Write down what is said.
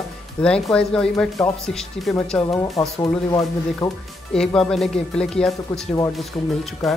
Rank wise में अभी मैं टॉप 60 पे मैं चल रहा हूँ और सोलो रिवॉर्ड में देखो एक बार मैंने गेम प्ले किया तो कुछ रिवॉर्ड मुझको मिल चुका है।